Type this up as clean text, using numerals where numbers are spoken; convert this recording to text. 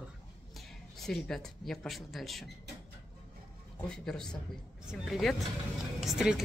Все, ребят, я пошла дальше. Кофе беру с собой. Всем привет. Встретили.